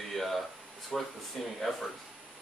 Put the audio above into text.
It's worth the seeming effort.